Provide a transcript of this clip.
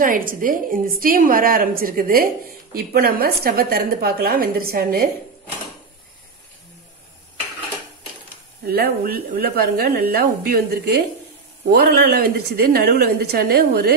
ஆயிடுச்சுது. இந்த ஸ்டீம் வர ஆரம்பிச்சிருக்குது. இப்போ நம்ம ஸ்டவ்வை திறந்து பார்க்கலாம் வெந்துருச்சான்னு. நல்லா உள்ள பாருங்க, நல்லா உப்பி வந்திருக்கு. ஓரெல்லாம் நல்லா வெந்துருச்சுது. நடுவுல வெந்துருச்சான்னு ஒரு